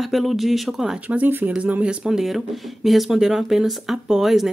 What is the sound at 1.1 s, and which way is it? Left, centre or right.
Speech, right.